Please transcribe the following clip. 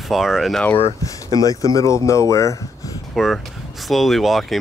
Far, and now we're in like the middle of nowhere. We're slowly walking.